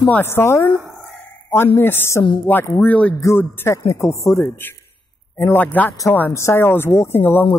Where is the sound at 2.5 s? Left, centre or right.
Left.